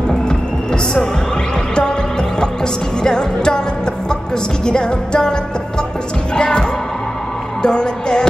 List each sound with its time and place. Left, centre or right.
1.8 s music: left
7.6 s music: left